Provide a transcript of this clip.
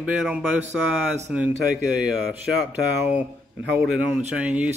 Bit on both sides, and then take a shop towel and hold it on the chain. You